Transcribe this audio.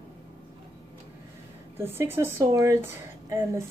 The Six of Swords and the